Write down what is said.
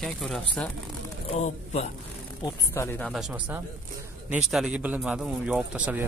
Ko'ryapsizlar. Oppa. 30 talikdan adashmasam. Nechtaligi bilinmadi, uni yopib tashlangan.